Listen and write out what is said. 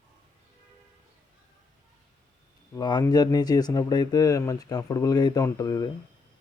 Long journey చేసినప్పుడు అయితే మంచి కంఫర్టబుల్గా అయితే ఉంటుంది ఇది.